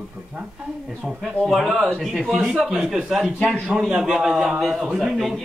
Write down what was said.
Comme ça. Et son frère, Oh voilà, dis pas c'était Philippe ça parce que ça qui tient le champ libre on avait réservé sur sa rue d'Union.